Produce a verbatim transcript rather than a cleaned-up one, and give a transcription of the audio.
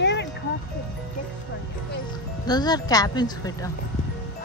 Haven't collected sticks for you. Those are cabins, beta.